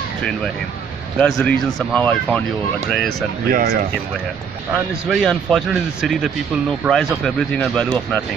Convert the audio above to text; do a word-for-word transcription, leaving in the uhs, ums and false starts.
Trained by him. That's the reason somehow I found your address and place Yeah, yeah. and came over here. And it's very unfortunate in the city that people know price of everything and value of nothing.